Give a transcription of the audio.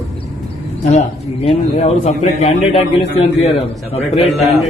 ಅಲ್ಲ, ಈಗ ಏನಂದ್ರೆ ಅವರು ಸಪ್ರೇಟ್ ಕ್ಯಾಂಡಿಡೇಟ್ ಆಗಿ ಗೆಲ್ಲಿಸ್ತೀವಿ ಅಂತ ಅವರು ಸಪ್ರೇಟ್.